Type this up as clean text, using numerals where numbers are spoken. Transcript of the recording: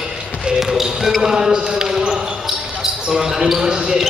普通のパラードした場合は、その何もなしで。